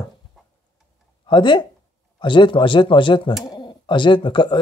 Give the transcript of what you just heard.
Hadi. Acele etme, acele etme, acele etme. Acele etme.